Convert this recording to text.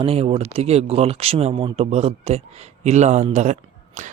ಮನೆಯ ಒಡತಿಗೆ ಗೃಹಲಕ್ಷ್ಮಿ ಅಮೌಂಟು ಬರುತ್ತೆ. ಇಲ್ಲ ಅಂದರೆ.